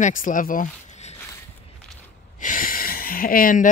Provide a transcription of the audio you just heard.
Next level. And